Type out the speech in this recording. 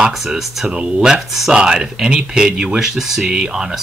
Boxes to the left side of any PID you wish to see on a